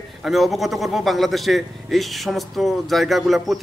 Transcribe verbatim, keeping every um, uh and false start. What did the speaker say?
আমি অবগত করব বাংলাদেশে এই সমস্ত জায়গাগুলো প্রতি।